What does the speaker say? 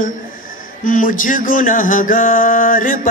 मुझ गुनाहगार।